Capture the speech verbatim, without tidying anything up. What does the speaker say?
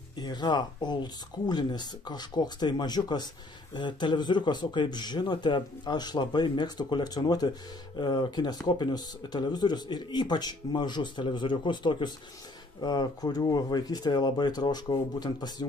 Yra oldschoolinis kažkoks tai mažiukas e, televizoriukas, o kaip žinote, aš labai mėgstu kolekcionuoti e, kineskopinius televizorius ir ypač mažus televizoriukus, tokius, e, kurių vaikystėje labai troškau būtent pasijungti.